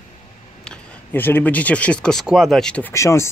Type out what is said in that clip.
Jeżeli będziecie wszystko składać, to w książce